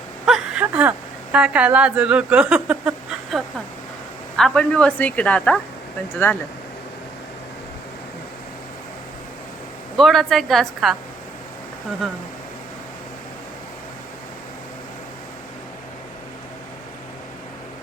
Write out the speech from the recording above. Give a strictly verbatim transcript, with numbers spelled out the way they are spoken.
काय काय लाजू नको. आपण बी बसू इकडं आता. त्यांचं झालं. गोडाचा एक घास खा.